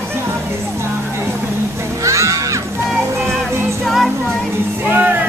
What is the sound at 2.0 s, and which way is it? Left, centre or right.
Music, right.